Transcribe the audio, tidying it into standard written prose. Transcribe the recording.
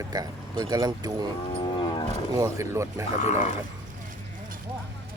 ากาศเพิ่นกำลังจูง งัวขึ้นรถนะครับพี่น้องครับ